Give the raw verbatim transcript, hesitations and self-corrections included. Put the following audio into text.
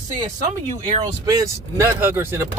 Said some of you Errol Spence nut huggers in the